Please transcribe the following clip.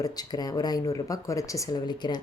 குறைச்சிக்கிறேன், ஒரு 500 ரூபாய் குறைச்சி செலவழிக்கிறேன்.